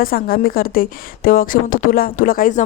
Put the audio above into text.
सांगा, मी करते. तेव्हा अक्षय म्हणतो, तुला तुला काही.